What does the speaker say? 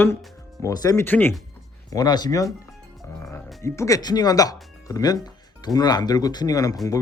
뭐 세미 튜닝 원하시면 이쁘게 튜닝한다 그러면 돈을 안 들고 튜닝하는 방법이.